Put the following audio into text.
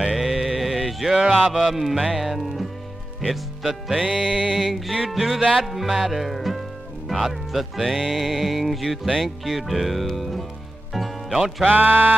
Measure of a man, it's the things you do that matter, not the things you think you do. Don't try.